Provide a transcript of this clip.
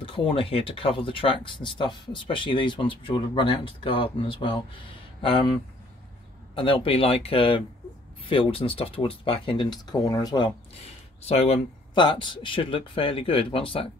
The corner here to cover the tracks and stuff, especially these ones which will run out into the garden as well. And there'll be like fields and stuff towards the back end into the corner as well. So that should look fairly good once that